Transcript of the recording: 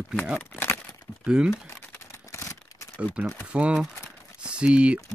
Open it up. Boom. Open up the foil. See